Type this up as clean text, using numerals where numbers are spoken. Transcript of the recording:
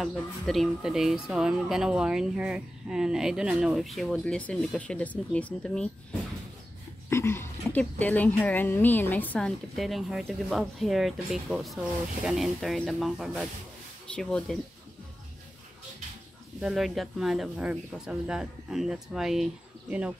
Have a dream today, so I'm gonna warn her, and I do not know if she would listen because she doesn't listen to me. I keep telling her, and me and my son keep telling her to give up her to Biko so she can enter the bunker, but she wouldn't. The Lord got mad of her because of that, and that's why, you know,